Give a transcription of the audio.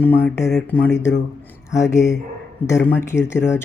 Cinema direct ಮಾಡಿದರು. ಹಾಗೆ ಧರ್ಮ ಕೀರ್ತಿರಾಜ್.